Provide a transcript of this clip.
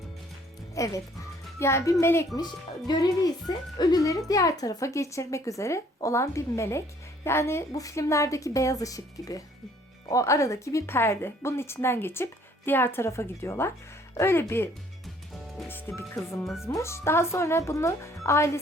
Evet. Yani bir melekmiş. Görevi ise ölüleri diğer tarafa geçirmek üzere olan bir melek. Yani bu filmlerdeki beyaz ışık gibi. O aradaki bir perde. Bunun içinden geçip diğer tarafa gidiyorlar. Öyle bir işte bir kızımızmış. Daha sonra bunu ailesi